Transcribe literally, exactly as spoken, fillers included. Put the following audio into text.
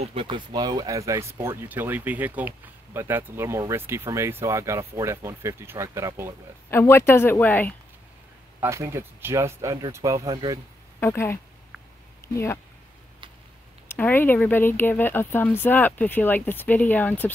With as low as a sport utility vehicle, but that's a little more risky for me, so I got a Ford F one fifty truck that I pull it with. And what does it weigh? I think it's just under twelve hundred. Okay. Yep. All right, everybody, give it a thumbs up if you like this video and subscribe.